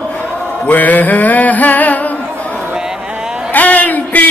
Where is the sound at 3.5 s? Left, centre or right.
Left.